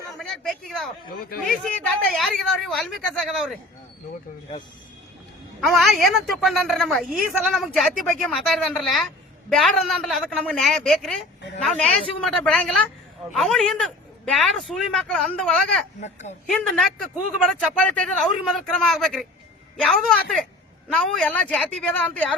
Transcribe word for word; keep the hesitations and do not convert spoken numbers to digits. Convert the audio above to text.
ಮನ್ಯಾಗ ಬೇಕಿದಾವ ಮೀಸಿ ಗಡ್ಡ ಯಾರಿಗಿದಾವ್ರಿ? ವಾಲ್ಮೀಕಿ ಅದಾವ್ರಿ. ಅವ ಏನಂತ ತಿಳ್ಕೊಂಡನ್ರಿ? ನಮ್ಮ ಈ ಸಲ ನಮಗ್ ಜಾತಿ ಬಗ್ಗೆ ಮಾತಾಡಿದನ್ರಲ್ಲ, ಬ್ಯಾಡ್ರ ಅಂದನ್ರಲ್ಲ, ಅದಕ್ಕೆ ನಮಗ್ ನ್ಯಾಯ ಬೇಕ್ರಿ. ನಾವ್ ನ್ಯಾಯ ಸಿಗು ಮಟ್ಟ ಬಿಡಂಗಿಲ್ಲ. ಅವನ್ ಹಿಂದ ಬ್ಯಾಡ ಸುಳಿ ಮಕ್ಳು ಅಂದ ಒಳಗ ಹಿಂದ ನಕ್ಕ ಕೂಗು ಬಡ ಚಪ್ಪಾಳೆ ತೆಗೆದ್ರ ಅವ್ರಿಗೆ ಮೊದಲು ಕ್ರಮ ಆಗ್ಬೇಕ್ರಿ. ಯಾವ್ದು ಆತ್ರಿ, ನಾವು ಎಲ್ಲಾ ಜಾತಿ ಭೇದ ಅಂತ ಯಾರು.